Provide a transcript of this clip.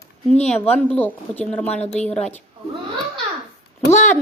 Ні, ванблок хотів нормально доіграти. Ладно.